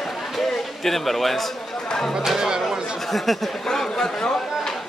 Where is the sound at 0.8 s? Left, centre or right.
Centre.